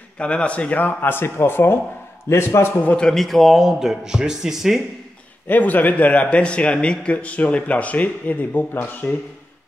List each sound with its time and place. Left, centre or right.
0.2 s a man's voice: centre; by 2.7 s left
3.0 s speech: centre
5.5 s a man's voice: left